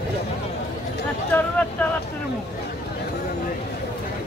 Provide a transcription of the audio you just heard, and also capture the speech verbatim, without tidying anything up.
একটা।